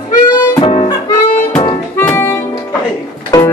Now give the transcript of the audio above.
Hey.